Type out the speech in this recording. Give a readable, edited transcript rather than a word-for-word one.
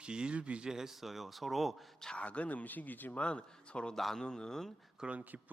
비일비재했어요. 서로 작은 음식이지만 서로 나누는 그런 기쁨.